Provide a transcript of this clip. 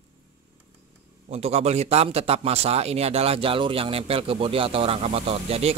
Untuk kabel hitam tetap massa, ini adalah jalur yang nempel ke bodi atau rangka motor. Jadi